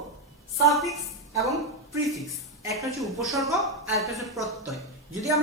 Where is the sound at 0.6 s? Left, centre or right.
Centre.